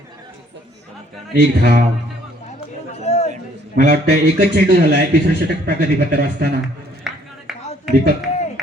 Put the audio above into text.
एक धाव. मला वाटतं एकच चेंडू झालाय. तिसरं षटक प्रगतीपत्र असताना दीपक.